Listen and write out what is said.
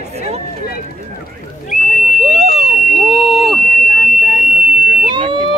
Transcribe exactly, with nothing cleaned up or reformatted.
Uh.